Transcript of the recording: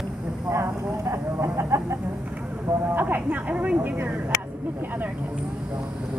Okay, now everyone give your significant other a kiss.